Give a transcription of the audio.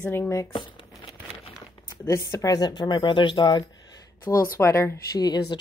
Seasoning mix. This is a present for my brother's dog. It's a little sweater. She is a